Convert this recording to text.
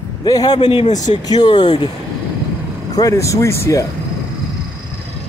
They haven't even secured Credit Suisse yet.